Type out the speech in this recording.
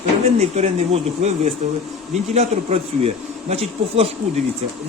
Первинний, вторинний воздух ви виставили, вентилятор працює. Значить, по флажку дивіться.